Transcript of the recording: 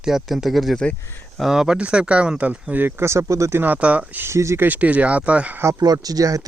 ते अत्यंत गरजेचं आहे. पाटील साहेब, काय म्हणताल, म्हणजे कशा पद्धतीनं आता ही जी काही स्टेज आहे, आता हा प्लॉटची जी आहे.